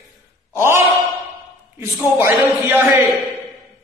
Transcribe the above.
और इसको वायरल किया है।